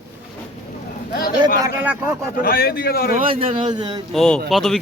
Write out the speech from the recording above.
ও কত?